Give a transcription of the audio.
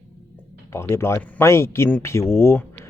ปอกเรียบร้อย ไม่กินผิว